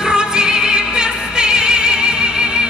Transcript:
Груди персты.